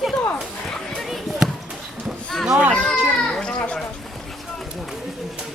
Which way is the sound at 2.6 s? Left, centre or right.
Right.